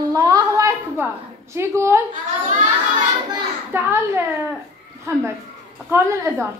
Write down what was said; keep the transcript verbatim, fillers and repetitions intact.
الله أكبر. شو يقول؟ الله أكبر. تعال محمد، اقرأ لنا الأذان.